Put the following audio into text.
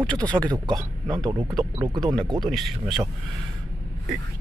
うちょっと下げとくか。なんと6度、6度ね、5度にしておきましょう。